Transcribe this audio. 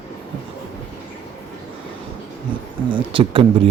Chicken biryani.